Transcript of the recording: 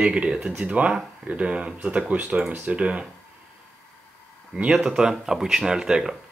Альтегре это D2 или за такую стоимость, или нет, это обычная Альтегра.